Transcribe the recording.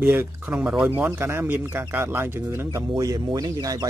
វាក្នុង100មាន់កាលណាមានការកើតឡើងជំងឺហ្នឹងតែមួយឯមួយហ្នឹងយើងអាចវាយ។